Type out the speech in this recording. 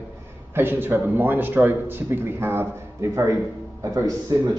Patients who have a minor stroke typically have a very similar